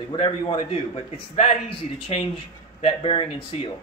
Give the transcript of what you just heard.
Whatever you want to do. But it's that easy to change that bearing and seal.